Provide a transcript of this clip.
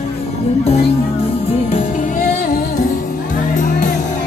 Những bên.